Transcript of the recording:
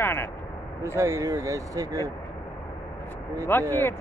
On it. This is how you do it, guys. Take your Lucky it's